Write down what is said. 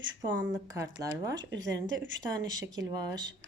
3 puanlık kartlar var. Üzerinde 3 tane şekil var.